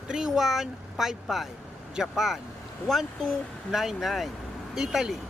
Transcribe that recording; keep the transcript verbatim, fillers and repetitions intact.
three one five five. Japan, one two nine nine. Italy,